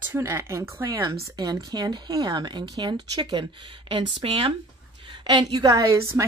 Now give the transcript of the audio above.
Tuna and clams and canned ham and canned chicken and Spam. And you guys, my